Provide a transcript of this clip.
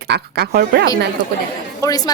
কাষৰ পৰা আপোনালোককো দেখাম। কৰিশ্মা।